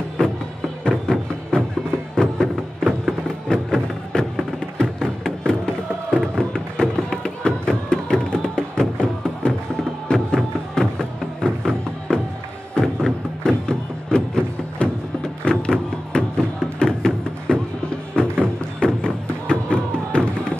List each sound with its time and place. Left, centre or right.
0.2 s music: centre
13.4 s music: centre